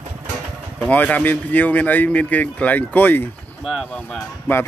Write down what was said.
កុំឲ្យថាមានភ្ញៀវមានអីមានគេកន្លែងអង្គុយ បាទបងបាទ។ បាទ។